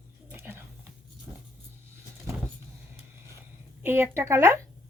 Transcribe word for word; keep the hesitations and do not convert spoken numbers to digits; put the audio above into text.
এই একটা কালার।